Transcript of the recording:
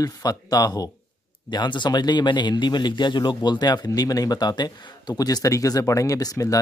Fattah. ध्यान से समझ लीजिए, मैंने हिंदी में लिख दिया, जो लोग बोलते हैं आप हिंदी में नहीं बताते, तो कुछ इस तरीके से पढ़ेंगे।